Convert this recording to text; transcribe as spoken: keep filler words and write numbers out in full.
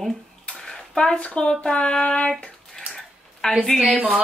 Vice Squad bag. And Disclaimer, these.